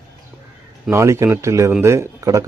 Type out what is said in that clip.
நாழிக்கிணற்றிலிருந்து கடற்கரை.